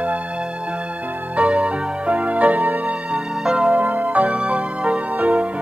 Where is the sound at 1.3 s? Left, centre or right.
Right.